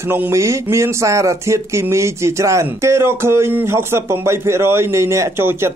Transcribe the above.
ក្នុងមីមានសារធាតុគីមីជាច្រើន។ គេរកឃើញ 68% នៃអ្នកចូលចិត្ត